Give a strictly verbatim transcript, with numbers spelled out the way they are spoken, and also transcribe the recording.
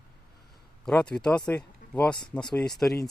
Рад вітати вас на своїй сторінці.